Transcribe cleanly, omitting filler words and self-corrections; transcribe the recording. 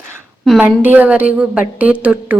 ಮಂಡಿಯವರೆಗೂ ಬಟ್ಟೆ ತೊಟ್ಟು.